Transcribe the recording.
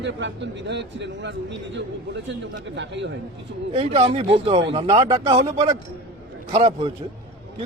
প্রাক্তন বিধায়ক ছিলেন, উনি নিজে বলেছেন যে ওনাকে ডাকাই হয়নি কিছু। এইটা আমি বলতে পারবো না, না ডাকা হলে পরে খারাপ হয়েছে।